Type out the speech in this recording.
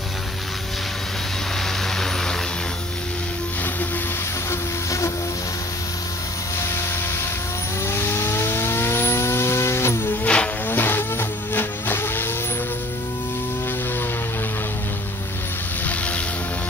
(no speech)